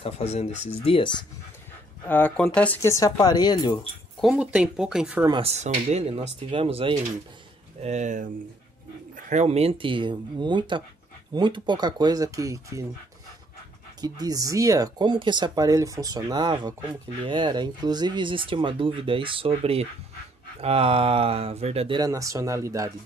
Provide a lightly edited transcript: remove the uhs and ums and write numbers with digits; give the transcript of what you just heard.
Tá fazendo esses dias. Acontece que esse aparelho, como tem pouca informação dele, nós tivemos aí realmente muito pouca coisa que dizia como que esse aparelho funcionava, como que ele era. Inclusive existe uma dúvida aí sobre a verdadeira nacionalidade.